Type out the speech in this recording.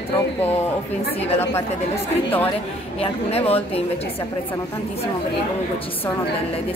Troppo offensive da parte dello scrittore, e alcune volte invece si apprezzano tantissimo perché comunque ci sono dei